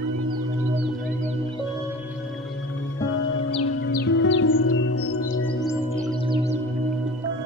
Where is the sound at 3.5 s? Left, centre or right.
Left.